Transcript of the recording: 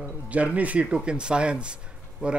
Journeys he took in science were